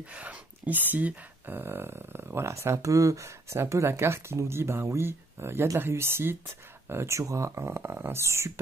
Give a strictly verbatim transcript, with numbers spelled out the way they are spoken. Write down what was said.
Ici, euh, voilà, c'est un peu, c'est un peu la carte qui nous dit, ben oui, il euh, y a de la réussite, euh, tu auras un, un super